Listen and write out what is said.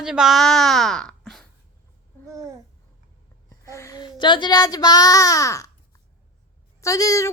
하지 마. 저지레 하지 마. 저지레.